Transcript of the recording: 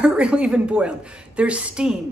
Aren't really even boiled. They're steamed.